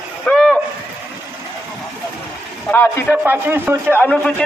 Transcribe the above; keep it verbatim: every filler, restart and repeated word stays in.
तो हा तिथं पाचवी सूची अनुसूचित.